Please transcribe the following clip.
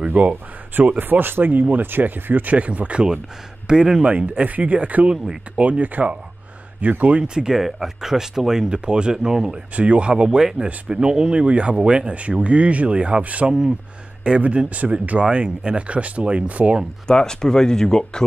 We got. So the first thing you want to check if you're checking for coolant, bear in mind, if you get a coolant leak on your car, you're going to get a crystalline deposit normally. So you'll have a wetness, but not only will you have a wetness, you'll usually have some evidence of it drying in a crystalline form. That's provided you've got